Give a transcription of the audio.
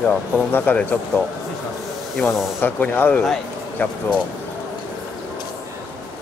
じゃあこの中でちょっと今の格好に合うキャップを。